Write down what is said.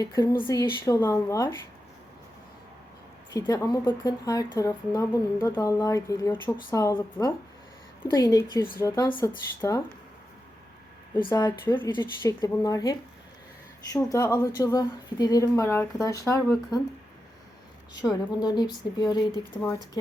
Kırmızı yeşil olan var. Fide ama bakın her tarafından bunun da dallar geliyor. Çok sağlıklı. Bu da yine 200 liradan satışta. Özel tür iri çiçekli bunlar hep. Şurada alacalı fidelerim var arkadaşlar. Bakın. Şöyle bunların hepsini bir araya diktim artık.